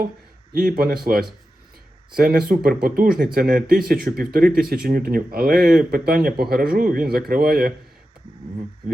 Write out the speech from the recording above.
І понеслась. Це не супер потужний, це не 1000, 1500 ньютонів, але питання по гаражу він закриває.